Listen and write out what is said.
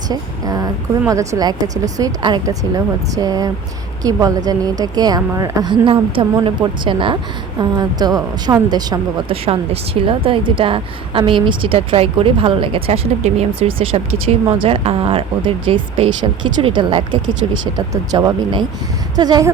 খুবই মজা ছিল। একটা ছিল সুইট, আর একটা ছিল হচ্ছে কি বলে জানি এটাকে, আমার নামটা মনে পড়ছে না, তো সন্দেশ, সম্ভবত সন্দেশ ছিল। তো এই দুটা আমি মিষ্টিটা ট্রাই করি, ভালো লেগেছে। আসলে প্রিমিয়াম সুইটসের সব কিছুই মজার, আর ওদের যে স্পেশাল খিচুড়িটা, ল্যাটকা খিচুড়ি, সেটা তো জবাবই নাই। তো যাই হোক।